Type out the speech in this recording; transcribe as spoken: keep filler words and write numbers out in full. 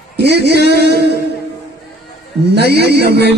एक नई नवेली।